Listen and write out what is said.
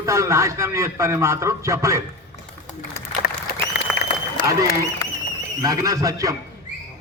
నాశనం చేస్తానని మాత్రం చెప్పలేదు. అది నగ్న సత్యం.